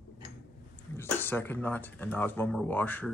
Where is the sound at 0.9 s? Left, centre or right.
Centre.